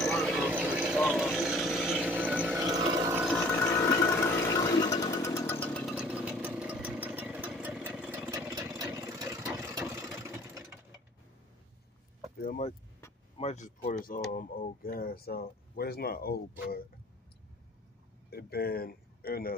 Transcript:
Yeah, I might just pour this old gas out. Well, it's not old, but it been in there.